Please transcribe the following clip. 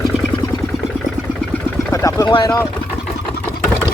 จับเครื่องไว้น้อง